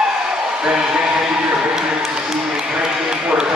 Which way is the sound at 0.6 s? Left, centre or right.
Right.